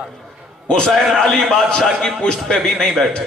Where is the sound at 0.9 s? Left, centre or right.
Centre.